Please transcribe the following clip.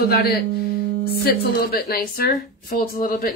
that it sits a little bit nicer, folds a little bit.